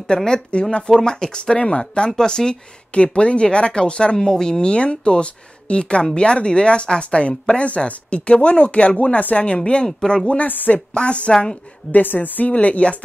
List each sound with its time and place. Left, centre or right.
0.1 s speech: left
2.9 s a woman's voice: left
11.0 s speech: left
11.9 s a woman's voice: left